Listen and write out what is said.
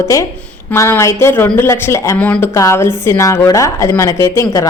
మనం అయితే 2 లక్షల అమౌంట్ కావాల్సినా కూడా అది మనకైతే ఇంకా.